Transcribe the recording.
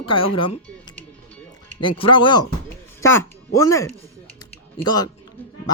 할까요, 그럼? 네, 구라고요. 자, 오늘 이거.